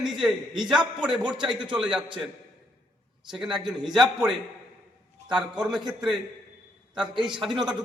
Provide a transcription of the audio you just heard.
নিজে হিজাব পরে ভোট চাইতে চলে যাচ্ছেন, সেখানে একজন হিজাব পরে তার কর্মক্ষেত্রে তার এই স্বাধীনতাটুকু।